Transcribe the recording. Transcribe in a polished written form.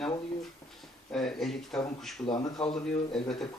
Oluyor. Ehli kitabın kuşkularını kaldırıyor. Elbette.